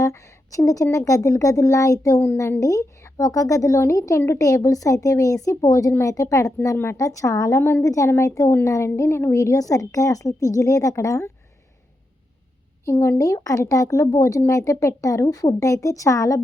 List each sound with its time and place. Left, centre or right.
0.0 s speech: left
2.2 s a woman's voice: left
2.6 s a woman's voice: left
9.4 s speech: left
12.8 s speech: left